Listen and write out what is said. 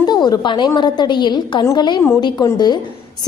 இந்த ஒரு பனைமரத்தடியில் கண்களை மூடிக்கொண்டு.